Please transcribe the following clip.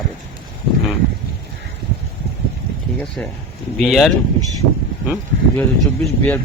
ঠিক আছে। BR 24। 2024 BR.